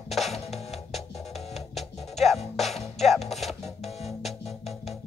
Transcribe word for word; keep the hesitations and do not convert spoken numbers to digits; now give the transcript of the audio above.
Jab, jab.